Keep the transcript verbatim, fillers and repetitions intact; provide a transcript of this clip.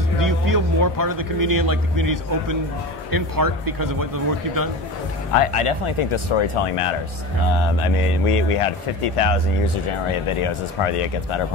Do you feel more part of the community and like the community is open in part because of what the work you've done? I, I definitely think the storytelling matters. Um, I mean, we, we had fifty thousand user-generated videos as part of the It Gets Better.